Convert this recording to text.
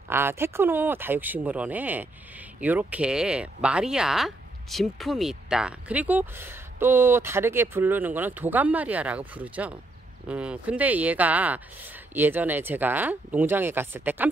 테크노 다육식물원에 이렇게 마리아 진품이 있다. 그리고 또 다르게 부르는 거는 도감마리아라고 부르죠. 근데 얘가 예전에 제가 농장에 갔을 때.